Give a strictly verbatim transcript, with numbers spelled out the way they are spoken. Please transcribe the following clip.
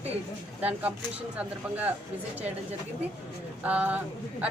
దాని కంప్లీషన్ సందర్భంగా విజిట్ చేయడం జరిగింది. ఆ,